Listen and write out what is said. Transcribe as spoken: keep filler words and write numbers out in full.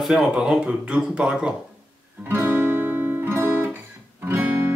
Faire par exemple deux coups par accord.